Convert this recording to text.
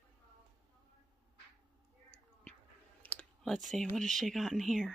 Let's see, what has she got in here?